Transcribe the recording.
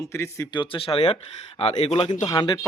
29, সিফটি হচ্ছে 8.5। আর এগুলা কিন্তু 100।